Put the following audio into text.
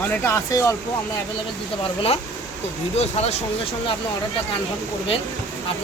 কারণ এটা আছে অল্প, আমরা অ্যাভেলেবেল দিতে পারবো না। তো ভিডিও ছাড়ার সঙ্গে সঙ্গে আপনি অর্ডারটা কনফার্ম করবেন।